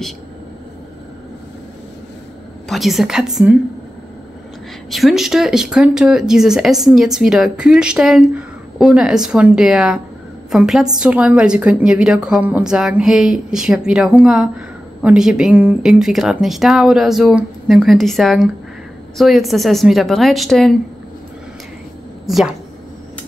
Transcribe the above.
Boah, diese Katzen. Ich wünschte, ich könnte dieses Essen jetzt wieder kühl stellen, ohne es vom Platz zu räumen, weil sie könnten ja wiederkommen und sagen, hey, ich habe wieder Hunger und ich bin irgendwie gerade nicht da oder so. Dann könnte ich sagen, so, jetzt das Essen wieder bereitstellen. Ja.